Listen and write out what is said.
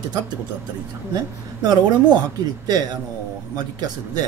てたってことだったらいいじゃんね。だから俺もはっきり言って、マジックキャッスルで。